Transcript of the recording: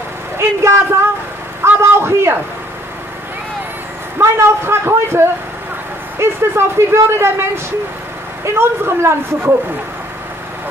In Gaza, aber auch hier. Mein Auftrag heute ist es, auf die Würde der Menschen in unserem Land zu gucken.